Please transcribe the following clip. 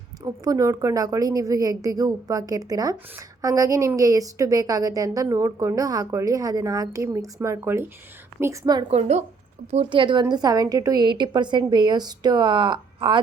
ಉಪ್ಪು ನೋಡ್ಕೊಂಡು ಹಾಕೊಳ್ಳಿ. ನೀವು ಎಗ್ಗಿಗೂ ಉಪ್ಪು ಹಾಕಿರ್ತೀರ, ಹಾಗಾಗಿ ನಿಮಗೆ ಎಷ್ಟು ಬೇಕಾಗುತ್ತೆ ಅಂತ ನೋಡಿಕೊಂಡು ಹಾಕ್ಕೊಳ್ಳಿ. ಅದನ್ನು ಹಾಕಿ ಮಿಕ್ಸ್ ಮಾಡ್ಕೊಳ್ಳಿ. ಮಿಕ್ಸ್ ಮಾಡಿಕೊಂಡು ಪೂರ್ತಿ ಅದು ಒಂದು 70 to 80% ಬೇಯೋಷ್ಟು.